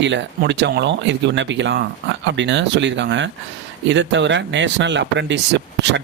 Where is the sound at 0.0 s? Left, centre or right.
Right.